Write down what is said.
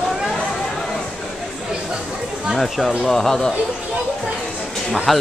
ما شاء الله، هذا محل.